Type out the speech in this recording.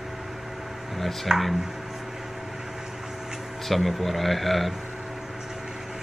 And I sent him some of what I had.